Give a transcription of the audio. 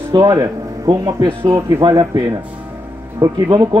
História com uma pessoa que vale a pena. Porque vamos